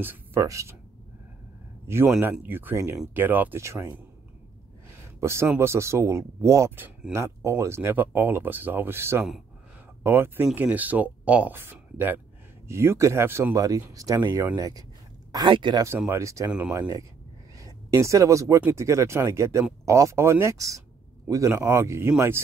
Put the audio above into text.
First. You are not Ukrainian. Get off the train. But some of us are so warped. Not all, it's never all of us. It's always some. Our thinking is so off that you could have somebody standing on your neck. I could have somebody standing on my neck. Instead of us working together trying to get them off our necks, we're going to argue. You might